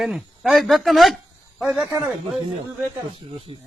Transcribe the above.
এই ব্যাগ কেন? এই ব্যাগ কেন?